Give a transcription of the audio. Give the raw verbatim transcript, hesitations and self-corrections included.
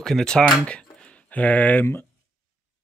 In the tank, um,